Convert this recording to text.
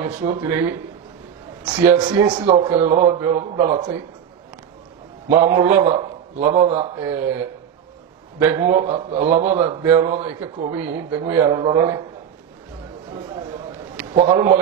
Soo dirayey siyaasiyiin sidoo kale labada beelood u dhalatay, maamulada labada degmo, labada beelood ay ka kooban yihiin, degmo yaanan odhani. Waxaan u.